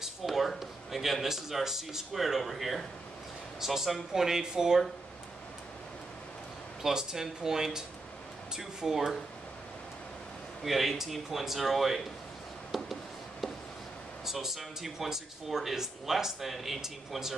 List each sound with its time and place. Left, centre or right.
0.0 s speech: centre
6.8 s speech: centre
10.6 s speech: centre
12.7 s a sound: centre
14.2 s speech: centre